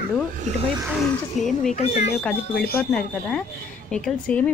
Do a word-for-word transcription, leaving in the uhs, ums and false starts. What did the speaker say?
ఇటువైపు నుంచి అసలు ఏమి వెహికల్స్ వెళ్ళేవి కాదు, ఇప్పుడు వెళ్ళిపోతున్నారు కదా, వెహికల్స్ ఏమి.